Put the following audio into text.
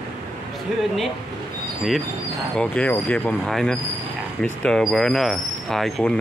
ชื่อนิด นิด โอเค โอเค ผมให้นะ มิสเตอร์เวอร์เนอร์ให้คุณ.